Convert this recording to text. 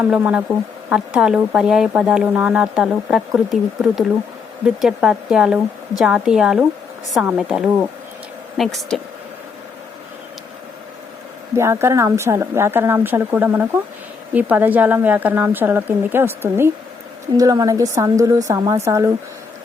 మనకు అర్థాలు, పర్యాయ పదాలు, నానార్థాలు, ప్రకృతి వికృతులు, వృత్యుత్పత్యాలు, జాతీయాలు, సామెతలు. నెక్స్ట్ వ్యాకరణాంశాలు. వ్యాకరణాంశాలు కూడా మనకు ఈ పదజాలం వ్యాకరణాంశాల కిందకే వస్తుంది. ఇందులో మనకి సందులు, సమాసాలు,